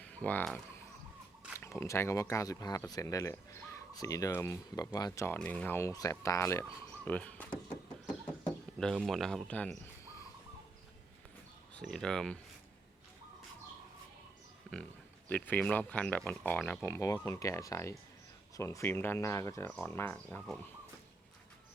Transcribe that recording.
ว่า ผมใช้คำว่า 95%ได้เลย สีเดิมแบบว่าจอดเนี่ยเงาแสบตาเลยดู เดิมหมดนะครับทุกท่าน สีเดิม ติดฟิล์มรอบคันแบบอ่อนๆนะผมเพราะว่าคนแก่ใช้ ส่วนฟิล์มด้านหน้าก็จะอ่อนมากนะครับผม